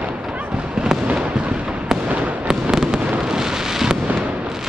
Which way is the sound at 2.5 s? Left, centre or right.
Centre.